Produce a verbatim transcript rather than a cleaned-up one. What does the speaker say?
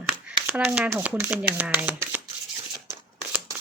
พลังงานของคุณเป็นอย่างไร